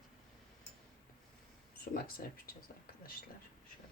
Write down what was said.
Sumak serpeceğiz arkadaşlar. Şöyle.